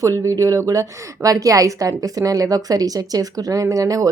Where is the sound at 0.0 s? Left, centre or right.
Right.